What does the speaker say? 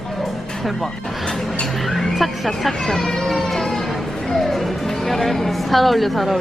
대박. 착샷, 착샷. 잘 어울려, 잘 어울려.